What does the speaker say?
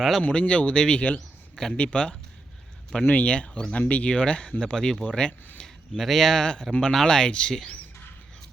உங்களால் முடிஞ்ச உதவிகள் கண்டிப்பாக பண்ணுவீங்க. ஒரு நம்பிக்கையோடு இந்த பதிவு போடுறேன். நிறையா ரொம்ப நாள் ஆயிடுச்சு.